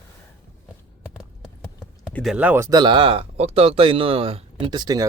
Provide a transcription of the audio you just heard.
ಇದೆಲ್ಲ ಹೊಸ್ದಲ್ಲ, ಹೋಗ್ತಾ ಹೋಗ್ತಾ ಇನ್ನೂ ಇಂಟ್ರೆಸ್ಟಿಂಗ್.